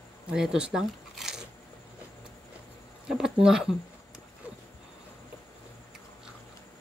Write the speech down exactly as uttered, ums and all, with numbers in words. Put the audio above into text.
Lettuce lang. Dapat na.